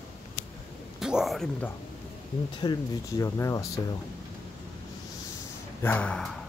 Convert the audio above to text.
부활입니다. 인텔 뮤지엄에 왔어요. 야.